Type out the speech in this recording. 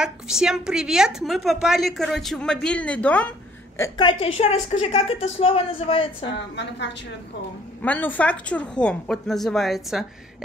Так, всем привет! Мы попали, короче, в мобильный дом. Катя, еще раз скажи, как это слово называется? Manufactured home. Manufactured home, вот называется.